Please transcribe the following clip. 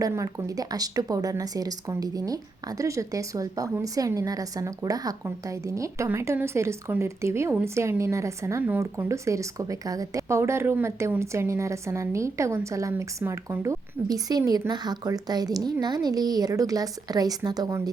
ಮಾಡ್ಕೊಂಡಿದ್ದೆ, ಅಷ್ಟು ಪೌಡರ್ನ ಸೇರಿಸ್ಕೊಂಡಿದ್ದೀನಿ. ಅದ್ರ ಜೊತೆ ಸ್ವಲ್ಪ ಹುಣಸೆ ಹಣ್ಣಿನ ರಸನೂ ಕೂಡ ಹಾಕ್ಕೊಳ್ತಾ ಇದ್ದೀನಿ. ಟೊಮೆಟೊನು ಸೇರಿಸ್ಕೊಂಡಿರ್ತೀವಿ, ಹುಣಸೆ ಹಣ್ಣಿನ ರಸನ ನೋಡಿಕೊಂಡು ಸೇರಿಸ್ಕೋಬೇಕಾಗತ್ತೆ. ಪೌಡರು ಮತ್ತು ಹುಣಸೆ ಹಣ್ಣಿನ ರಸನ ನೀಟಾಗಿ ಒಂದ್ಸಲ ಮಿಕ್ಸ್ ಮಾಡಿಕೊಂಡು ಬಿಸಿ ನೀರನ್ನ ಹಾಕೊಳ್ತಾ ಇದ್ದೀನಿ. ನಾನಿಲ್ಲಿ 2 ಗ್ಲಾಸ್ ರೈಸ್ನ ತೊಗೊಂಡಿದ್ದೀನಿ.